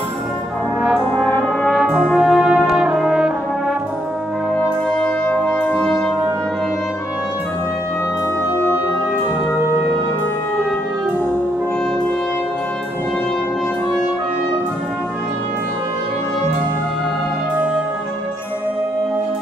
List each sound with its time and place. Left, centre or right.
1.7 s brass instrument: centre
4.9 s brass instrument: centre